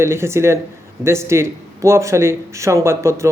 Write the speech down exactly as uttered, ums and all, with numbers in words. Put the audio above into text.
লিখেছিলেন দেশটির প্রভাবশালী সংবাদপত্র।